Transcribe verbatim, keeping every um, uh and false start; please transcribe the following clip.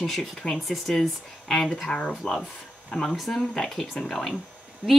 Relationships between sisters and the power of love amongst them that keeps them going. The